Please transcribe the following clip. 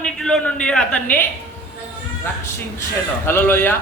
అన్నిటిలో నుండి అతన్ని రక్షించెను. హల్లెలూయా.